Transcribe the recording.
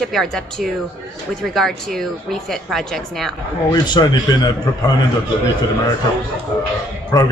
Shipyards up to with regard to refit projects now? Well, we've certainly been a proponent of the Refit America program.